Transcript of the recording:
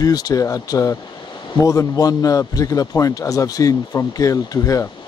Used here at more than one particular point, as I've seen from Kale to here.